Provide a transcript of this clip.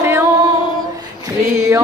Crions.